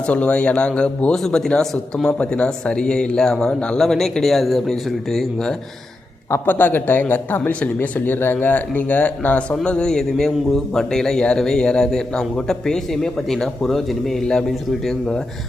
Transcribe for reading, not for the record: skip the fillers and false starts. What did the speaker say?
சொல்லுவேன். ஏன்னா அங்கே போஸு பார்த்தீங்கன்னா சுத்தமாக பார்த்தீங்கன்னா சரியே இல்லை, அவன் நல்லவனே கிடையாது அப்படின்னு சொல்லிட்டு இங்கே அப்பத்தா கிட்ட எங்கள் தமிழ் செல்வியுமே சொல்லிடுறாங்க. நீங்கள் நான் சொன்னது எதுவுமே உங்கள் மண்டையில் ஏறவே ஏறாது, நான் உங்கள்கிட்ட பேசியுமே பார்த்தீங்கன்னா புரோஜனமே இல்லை அப்படின்னு சொல்லிட்டு இங்கே.